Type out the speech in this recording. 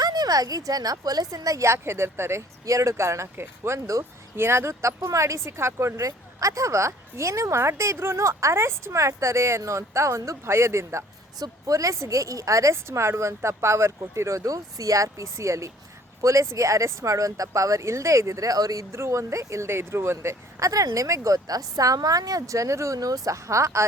ಸಾಮಾನ್ಯವಾಗಿ ಜನ ಪೊಲೀಸಿಂದ ಯಾಕೆ ಹೆದರ್ತಾರೆ? ಎರಡು ಕಾರಣಕ್ಕೆ. ಒಂದು, ಏನಾದರೂ ತಪ್ಪು ಮಾಡಿ ಸಿಕ್ಕಾಕೊಂಡ್ರೆ, ಅಥವಾ ಏನು ಮಾಡದೇ ಇದ್ರೂ ಅರೆಸ್ಟ್ ಮಾಡ್ತಾರೆ ಅನ್ನೋಂಥ ಒಂದು ಭಯದಿಂದ. ಸೊ ಪೊಲೀಸ್ಗೆ ಈ ಅರೆಸ್ಟ್ ಮಾಡುವಂಥ ಪವರ್ ಕೊಟ್ಟಿರೋದು CrPCಯಲ್ಲಿ. ಪೊಲೀಸ್ಗೆ ಅರೆಸ್ಟ್ ಮಾಡುವಂಥ ಪವರ್ ಇಲ್ಲದೇ ಇದ್ದಿದ್ರೆ ಅವ್ರು ಇದ್ರೂ ಒಂದೇ, ಇಲ್ಲದೇ ಇದ್ರೂ ಒಂದೇ. ಆದರೆ ನಿಮಗೆ ಗೊತ್ತಾ, ಸಾಮಾನ್ಯ ಜನರೂ ಸಹ.